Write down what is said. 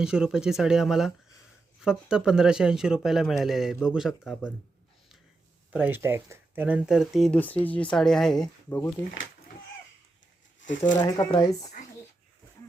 80 रुपयाची साडी आम्हाला फक्त 1580 रुपयाला मिळालेली आहे. बघू शकता आपण प्राईस टॅग. त्यानंतर ती दुसरी जी साडी आहे, बघू ती, त्याच्यावर आहे का प्राईस? आहे.